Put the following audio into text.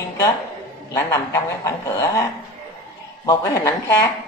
Liên kết là nằm trong cái khoảng cửa. Một cái hình ảnh khác.